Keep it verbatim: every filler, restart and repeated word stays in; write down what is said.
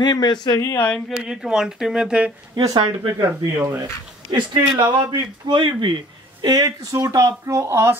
में से ही आएंगे। ये क्वांटिटी में थे, ये साइड पे कर दिए हुए हैं। इसके अलावा भी कोई भी एक सूट आपको आ।